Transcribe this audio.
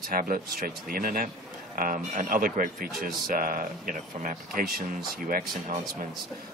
Tablet straight to the internet, and other great features, from applications, UX enhancements.